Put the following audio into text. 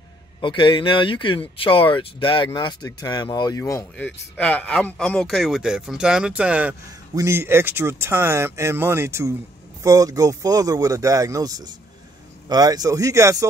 Okay, now you can charge diagnostic time all you want. I'm okay with that. From time to time, we need extra time and money to go further with a diagnosis. All right, so he got so